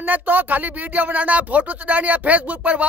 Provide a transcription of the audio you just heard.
ने तो खाली वीडियो बनाना, फोटो चढ़ानी है फेसबुक पर।